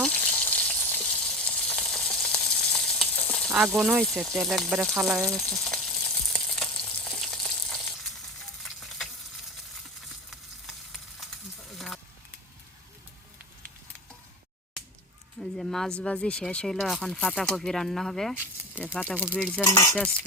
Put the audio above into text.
আগুন হয়েছে, তেল একবারে খালা হয়ে গেছে। এই যে মাছ ভাজি শেষ হইলো, এখন পাতাকপি রান্না হবে। তো পাতাকপির জন্য।